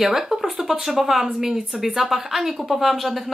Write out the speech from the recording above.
Po prostu potrzebowałam zmienić sobie zapach, a nie kupowałam żadnych